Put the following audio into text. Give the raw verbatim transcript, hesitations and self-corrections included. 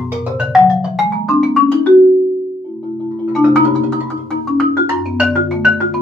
(no speech)